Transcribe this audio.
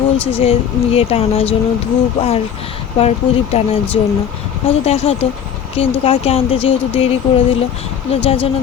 বলছে যে ইয়েটা আনার জন্য, ধূপ আর প্রদীপ টানার জন্য হয়তো দেখাতো, কিন্তু কাকি আনতে যেহেতু দেরি করে দিল, তো যার জন্য।